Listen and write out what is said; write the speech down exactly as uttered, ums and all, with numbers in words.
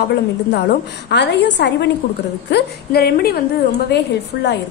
Problem இருந்தாலும் அதையும் சரி பண்ணி கொடுக்கறதுக்கு இந்த ரெமெடி வந்து ரொம்பவே ஹெல்ப்ஃபுல்லாக இருக்கும்.